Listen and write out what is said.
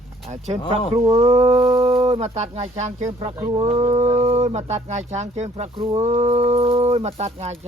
เชิญพระครูเอ้ย มาตัดงาช้าง เชิญพระครูเอ้ย มาตัดงาช้าง เชิญพระครูเอ้ย มาตัดงาช้าง